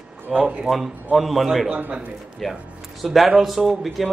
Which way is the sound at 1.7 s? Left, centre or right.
Right.